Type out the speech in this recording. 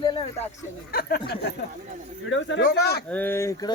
इकडे.